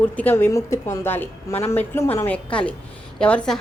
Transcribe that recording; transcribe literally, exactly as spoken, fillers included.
పూర్తిగా విముక్తి పొందాలి. మన మెట్లు మనం ఎక్కాలి. ఎవరి సహాయం.